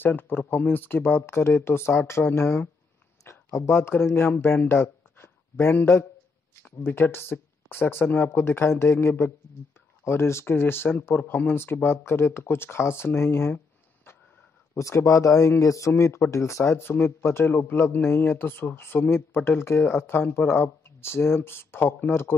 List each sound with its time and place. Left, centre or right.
0.0 s speech: left
4.6 s a sound: left
6.8 s speech: left
14.7 s speech: left
16.0 s speech: left
17.5 s speech: left